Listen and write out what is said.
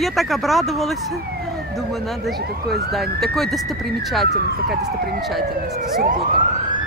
Я так обрадовалась. Думаю, надо же, какое здание. Такая достопримечательность Сургута.